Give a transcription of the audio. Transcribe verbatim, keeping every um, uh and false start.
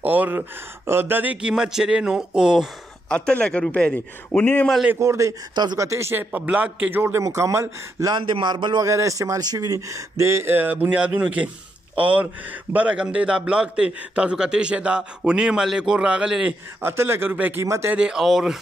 اور د دې قیمت چې دی نو اته لکه روپۍ دی. او نوې مرلې کور دی، تاسو کتی شئ په بلاک کې جوړ دی مکمل، لاندې ماربل وغیرہ استعمال شوي دي د بنیادونو کې، اور بره کوم دی دا بلاک دی، تاسو کتی شئ دا او نوې مرلې کور راغلی دی، اته لکه روپۍ قیمت دی. اور.